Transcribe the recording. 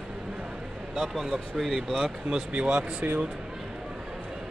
That one looks really black, must be wax sealed.